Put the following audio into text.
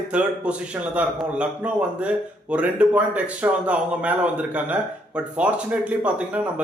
Third பொசிஷன்ல தான் இருக்கும். லக்னோ வந்து ஒரு 2 பாயிண்ட் எக்ஸ்ட்ரா வந்து அவங்க மேலே வந்திருக்காங்க. பட் ஃபார்ச்சுனேட்லி பார்த்தீங்கன்னா நம்ம